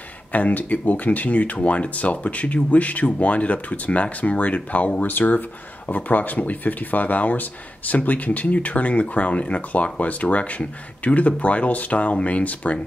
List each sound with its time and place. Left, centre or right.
0.3 s speech: left